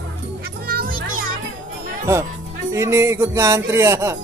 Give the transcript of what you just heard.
Aku mau iki ya. Ini ikut ngantri ya.